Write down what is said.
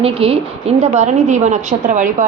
இன்னைக்கு இந்த பரணி தீப நட்சத்திர வழிபாடு.